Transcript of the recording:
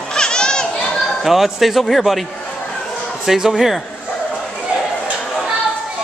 No, it stays over here, buddy. It stays over here.